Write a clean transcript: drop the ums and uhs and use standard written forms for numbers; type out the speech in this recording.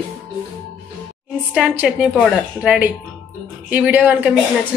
Instant chutney powder ready. ఈ video కనుక మీకు నచ్చిన